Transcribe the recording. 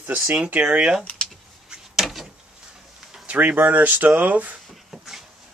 The sink area, 3-burner stove.